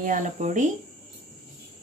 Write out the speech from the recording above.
ధనియాల పొడి.